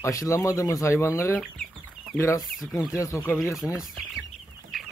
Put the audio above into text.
Aşılamadığımız hayvanları biraz sıkıntıya sokabilirsiniz.